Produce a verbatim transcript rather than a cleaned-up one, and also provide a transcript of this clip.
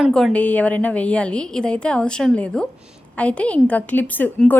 అనుకోండి ఎవరైనా వెయ్యాలి, ఇదైతే అవసరం లేదు. అయితే ఇంకా క్లిప్స్ ఇంకో.